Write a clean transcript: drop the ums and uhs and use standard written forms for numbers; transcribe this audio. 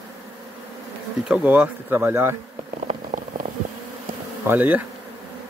Aqui que eu gosto de trabalhar. Olha aí.